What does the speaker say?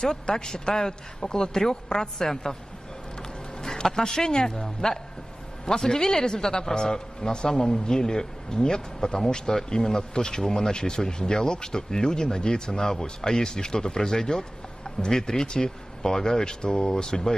Так считают около 3%. Отношения, да. Вас удивили результаты опроса? На самом деле нет, потому что именно то, с чего мы начали сегодняшний диалог, что люди надеются на авось. А если что-то произойдет, 2/3 полагают, что судьба